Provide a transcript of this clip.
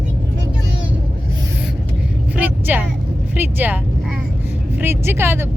ఫ్రిడ్జా? ఫ్రిడ్జా? Fridge కాదు.